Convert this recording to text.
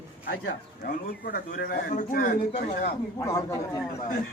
আচ্ছা। এখন ওই কটা ধরে রাখেন। কোনো হালকা।